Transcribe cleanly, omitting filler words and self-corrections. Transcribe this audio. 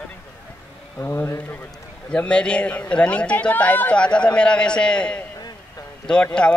और जब मेरी रनिंग थी तो टाइम तो आता था मेरा वैसे 2:58।